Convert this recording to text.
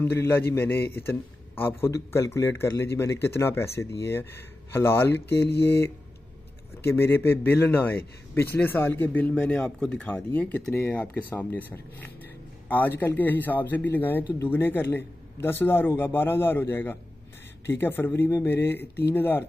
अल्हम्दुलिल्लाह जी, मैंने इतना, आप खुद कैलकुलेट कर लें जी, मैंने कितना पैसे दिए हैं हलाल के लिए कि मेरे पे बिल ना आए। पिछले साल के बिल मैंने आपको दिखा दिए कितने हैं आपके सामने सर। आजकल के हिसाब से भी लगाएं तो दुगने कर लें, 10,000 होगा, 12,000 हो जाएगा, ठीक है। फरवरी में मेरे 3,000।